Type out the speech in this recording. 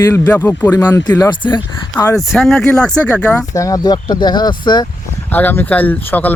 তিল ব্যাপক পরিমাণ তিল আসছে। আর স্যাঙ্গা কি লাগছে কাকা? স্যাঙা দু একটা দেখা যাচ্ছে, আগামীকাল সকাল।